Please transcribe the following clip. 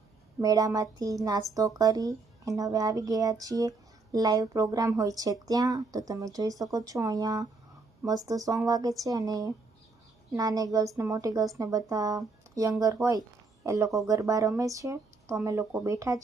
મેળામાંથી નાસ્તો કરી અને હવે આવી ગયા છીએ. લાઈવ પ્રોગ્રામ હોય છે ત્યાં, તો તમે જોઈ શકો છો અહીંયા મસ્ત સોંગ વાગે છે અને નાની ગર્લ્સને મોટી ગર્લ્સને બધા યંગર હોય એ લોકો ગરબા રમે છે. તો અમે લોકો બેઠા.